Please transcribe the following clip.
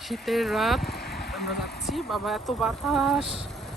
শীতের রাত, আমরা যাচ্ছি। বাবা এত বাতাস।